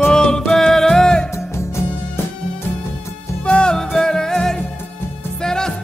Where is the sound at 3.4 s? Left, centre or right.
Centre.